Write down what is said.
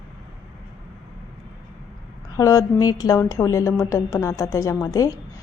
हळद मीठ लावून ठेवलेलं मटण पण आता त्याच्यामध्ये.